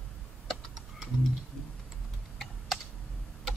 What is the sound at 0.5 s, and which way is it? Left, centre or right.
Typing, centre.